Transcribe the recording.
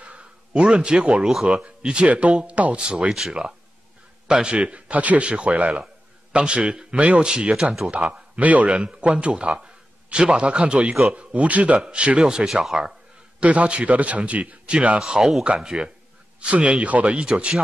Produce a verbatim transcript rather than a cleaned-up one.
无论结果如何，一切都到此为止了。但是他确实回来了。当时没有企业赞助他，没有人关注他，只把他看作一个无知的十六岁小孩，对他取得的成绩竟然毫无感觉。四年以后的一九七二。